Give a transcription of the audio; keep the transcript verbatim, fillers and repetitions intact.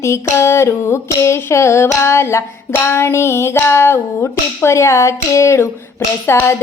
करू केशवाला, गाणे गाऊ, टिपऱ्या खेळू, प्रसाद.